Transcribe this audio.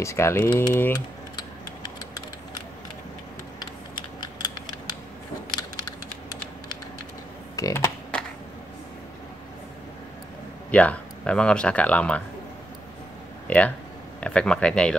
Sekali. Oke. Ya, memang harus agak lama. Ya, efek magnetnya hilang.